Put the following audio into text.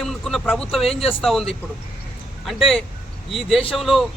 ఎన్నుకున్న ప్రభుత్వం ఏం చేస్తూ ఉంది ఇప్పుడు అంటే, ఈ దేశంలో